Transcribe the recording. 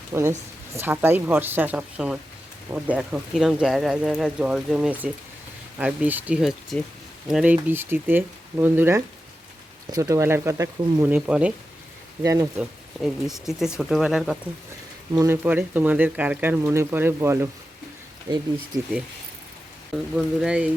মানে ছাতাই ভরসা সবসময়। ও দেখো কিরম জায়গায় জায়গায় জল জমেছে আর বৃষ্টি হচ্ছে। আর এই বৃষ্টিতে বন্ধুরা ছোটোবেলার কথা খুব মনে পড়ে, জানো তো। এই বৃষ্টিতে ছোটোবেলার কথা মনে পড়ে। তোমাদের কার কার মনে পড়ে বলো এই বৃষ্টিতে বন্ধুরা। এই।